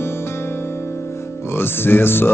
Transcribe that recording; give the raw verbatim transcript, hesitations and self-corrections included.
Você só.